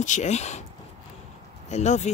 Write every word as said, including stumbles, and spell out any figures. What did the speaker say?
Chair. I love it.